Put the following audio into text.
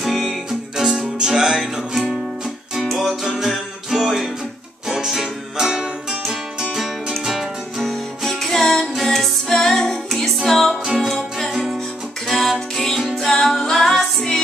Mi da slučajno potonem u tvojim očima. I krene sve isto ko pre, u kratkim talasima.